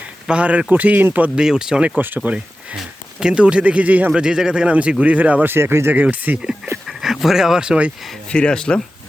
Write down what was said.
পাহাড়ের কঠিন পথ বেয়ে উঠছি অনেক কষ্ট করে, কিন্তু উঠে দেখি যে আমরা যে জায়গা থেকে নামছি ঘুরে ফিরে আবার সে একই জায়গায় উঠছি। পরে আবার সবাই ফিরে আসলাম।